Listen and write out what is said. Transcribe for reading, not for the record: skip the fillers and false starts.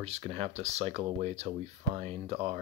We're just going to have to cycle away till we find our